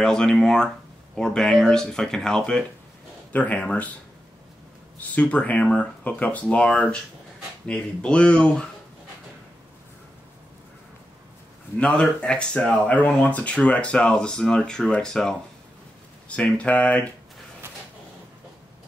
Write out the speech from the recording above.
Anymore or bangers if I can help it. They're hammers. Super hammer, hookups large, navy blue. Another XL. Everyone wants a true XL. This is another true XL. Same tag.